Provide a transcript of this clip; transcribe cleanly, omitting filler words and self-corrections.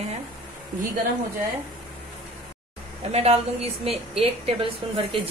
हैं। घी गर्म हो जाए, मैं डाल दूंगी इसमें 1 टेबलस्पून भर के।